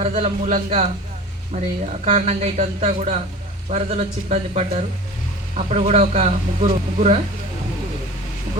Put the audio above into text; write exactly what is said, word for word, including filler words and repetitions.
వరదల మూలంగా మరి కారణంగా ఇటంతా కూడా వరదలు వచ్చి ఇబ్బంది పడ్డారు. అప్పుడు కూడా ఒక ముగ్గురు ముగ్గురు.